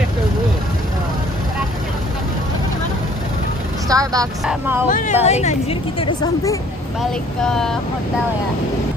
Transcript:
Starbucks. Mau balik. Mana Lain anjir, kita udah sampai. Balik ke hotel ya.